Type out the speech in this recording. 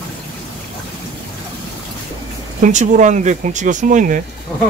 곰치 보러 왔는데 곰치가 숨어있네.